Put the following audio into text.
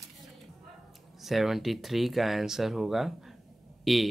73 का आंसर होगा ए।